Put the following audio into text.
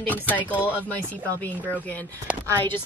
Cycle of my seatbelt being broken. I just